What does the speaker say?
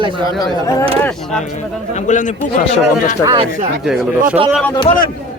750 টাকা বিক্রি হয়ে গেল দর্শক। বলেন।